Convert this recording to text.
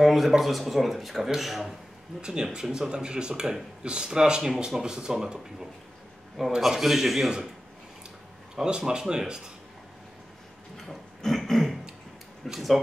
Mamy za bardzo schłodzone te piwka, wiesz? Znaczy nie, pszenica wydaje mi się, że jest ok. Jest strasznie mocno wysycone to piwo. No, jest. Aż gryzie w język. Ale smaczne jest. Wiecie co?